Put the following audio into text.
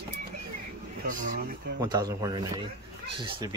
Veronica. 1,490. This is to be.